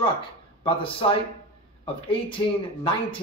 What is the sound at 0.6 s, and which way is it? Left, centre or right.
Speech, centre.